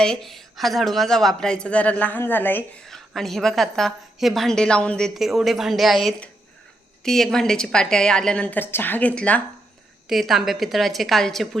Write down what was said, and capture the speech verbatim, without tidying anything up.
आहे. हा झाडू माझा वापरायचा जरा लहान झाला आहे. आणि हे बघा, आता हे भांडे लावून देते. एवढे भांडे आहेत. ती एक भांड्याची पाटी आहे. आल्यानंतर चहा घेतला. ते तांब्या पितळाचे कालचे. पूजा.